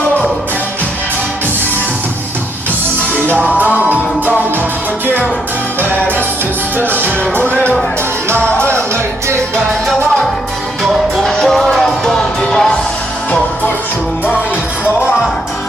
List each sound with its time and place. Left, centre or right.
3.6 s music: right
6.7 s music: right
7.5 s music: left
11.2 s music: centre